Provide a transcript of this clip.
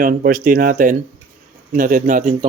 Ngayon, first day natin, hinatid natin.